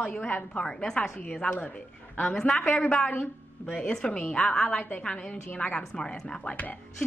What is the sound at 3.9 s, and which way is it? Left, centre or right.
Speech, left.